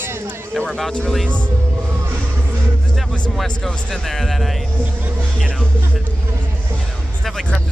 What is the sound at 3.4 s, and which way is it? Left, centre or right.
Speech, centre.